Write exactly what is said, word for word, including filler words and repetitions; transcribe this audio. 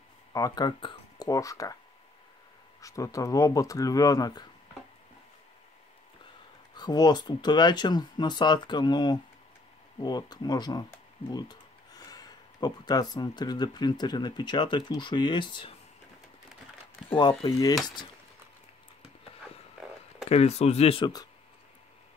а как кошка. Что это робот-львенок. Хвост утрачен, насадка, но вот, можно будет попытаться на три дэ принтере напечатать. Уши есть, лапы есть. Как говорится, вот здесь вот.